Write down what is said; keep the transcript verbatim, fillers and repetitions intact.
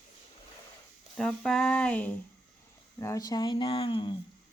ต่อไป เราใช้นั่ง